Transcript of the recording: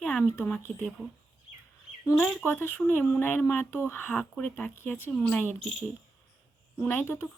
আমি তোমাকে দেব। মুনাইয়ের কথা শুনে মুনাইয়ের মা তো হা করে তাকিয়ে আছে মুনাইয়ের দিকে। মুনাই তো।